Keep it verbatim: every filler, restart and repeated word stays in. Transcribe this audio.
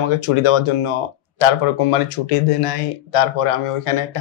আমাকে ছুটি দেওয়ার জন্য। তারপরে কোম্পানি ছুটি দেয় নাই। তারপরে আমি ওইখানে একটা।